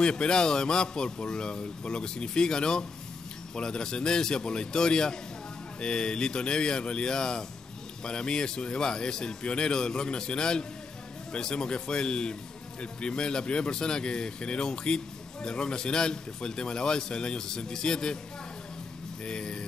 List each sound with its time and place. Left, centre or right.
0.0 s a man's voice: centre
19.2 s a man's voice: centre